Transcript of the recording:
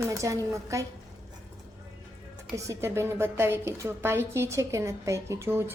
મજાની મકાઈ. તો શીતલબેનને બતાવી કે જો પાઈકી છે કે નથી પાઈકી, જોવું.